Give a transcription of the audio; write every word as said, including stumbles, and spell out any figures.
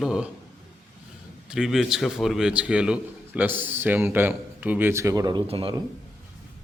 Three BHK, four బిహెచ్కేలు plus same time two B H K కూడా అడుగుతున్నారు.